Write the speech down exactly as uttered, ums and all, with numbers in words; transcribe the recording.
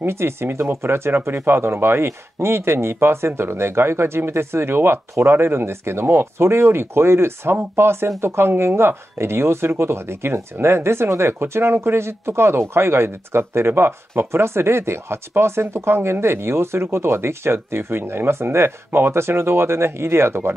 三井住友プラチナプリファードの場合、にてんにパーセントのね、外貨事務手数料は取られるんですけども、それより超えるさんパーセント還元が利用することができるんですよね。ですので、こちらのクレジットカードを海外で使っていれば、まあ、プラスれいてんはちパーセント還元で利用することができちゃうっていう風になりますんで、まあ、私の動画でね、イデアとか